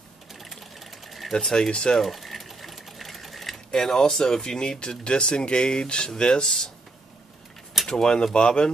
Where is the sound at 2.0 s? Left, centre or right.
Centre.